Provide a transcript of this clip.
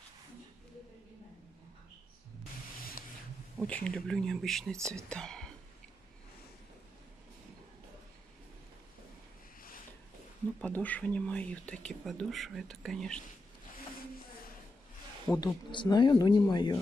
Очень люблю необычные цвета. Но подошвы не мои. Вот такие подошвы, это, конечно, удобно. Знаю, но не мое.